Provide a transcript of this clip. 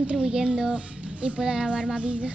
Contribuyendo y pueda grabar más vídeos.